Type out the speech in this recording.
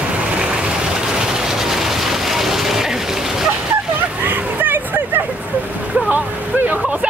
再一次，再一次。这好，这有口。